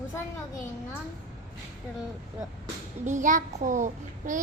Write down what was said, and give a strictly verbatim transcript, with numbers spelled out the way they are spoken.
부산역에 있는 그 리야코를.